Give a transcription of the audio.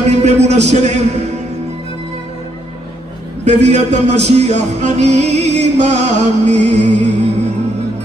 באמונה שלם, בביאת המשיח אני מאמין.